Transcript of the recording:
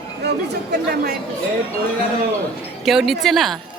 অভিযোগ করলে মায়ের। কেউ নিচ্ছে না।